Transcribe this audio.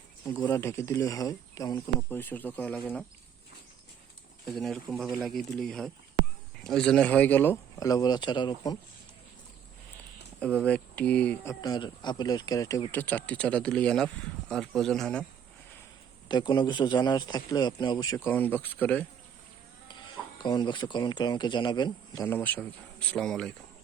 গোড়া ঢেকে দিলেই হয়, তেমন কোনো পরিচর্যা করা লাগে না। এই জন্য এরকমভাবে লাগিয়ে দিলেই হয়। ওই জন্য হয়ে গেল অ্যালোভেরা চারা রোপণ। এভাবে একটি আপনার আপেলের ক্যারেটের ভিতরে 4টি চারা দিলেই এনাফ, আর প্রয়োজন হয় না। তাই কোনো কিছু জানার থাকলে আপনি অবশ্যই কমেন্ট বক্সে কমেন্ট করে আমাকে জানাবেন। ধন্যবাদ সবাইকে। আসসালামু আলাইকুম।